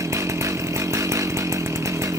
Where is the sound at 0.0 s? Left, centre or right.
Right.